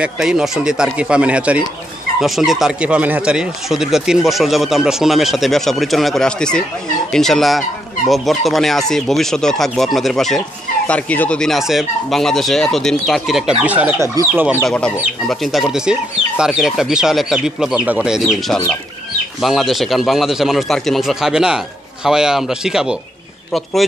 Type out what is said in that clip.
একটাই, Narsingdi Turkey farm and hatchery. Narsingdi Turkey farm and hatchery সুদীর্ঘ 3 বছর যাবত আমরা সুনামের সাথে ব্যবসা পরিচালনা করে আসতেছি। ইনশাল্লাহ বর্তমানে আছি, ভবিষ্যতেও থাকবো আপনাদের পাশে। টার্কি যতদিন আছে বাংলাদেশে এতদিন টার্কির একটা বিশাল একটা বিপ্লব আমরা ঘটাবো। আমরা চিন্তা করতেছি টার্কির একটা বিশাল একটা বিপ্লব আমরা ঘটাইয়ে দিব ইনশাল্লাহ বাংলাদেশে। কারণ বাংলাদেশে মানুষ টার্কি মাংস খাবে না, খাওয়াইয়া আমরা শিখাবো।